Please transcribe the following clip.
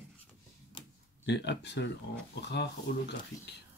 Et Absol en rare holographique.